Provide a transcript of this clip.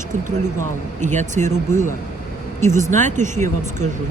Контролювало. І я це і робила. І ви знаєте, що я вам скажу?